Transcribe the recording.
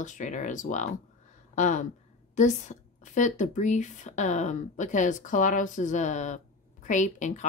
Illustrator as well. This fit the brief because Collatos is a crepe and